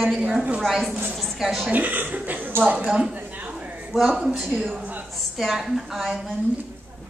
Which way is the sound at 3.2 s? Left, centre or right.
Right.